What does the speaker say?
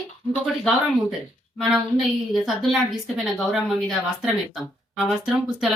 ఇంకొకటి గౌరమ్మ ఉంటది. మనం ఉన్న ఈ సద్దుల నాడు తీసుకుపోయిన గౌరమ్మ మీద వస్త్రం ఎత్తాం. ఆ వస్త్రం పుస్తల.